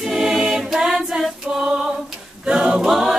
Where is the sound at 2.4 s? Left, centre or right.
Centre.